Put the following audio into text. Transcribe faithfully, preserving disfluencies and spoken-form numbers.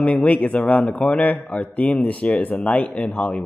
Homecoming week is around the corner. Our theme this year is A Night in Hollywood.